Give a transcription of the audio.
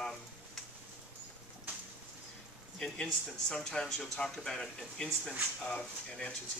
An instance, sometimes you'll talk about an instance of an entity.